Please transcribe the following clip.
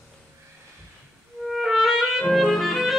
(no speech)